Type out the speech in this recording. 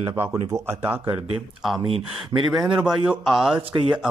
अल्लाह पाक उन्हें वो अता कर दे, आमीन। मेरी बहन और भाइयों, आज का ये।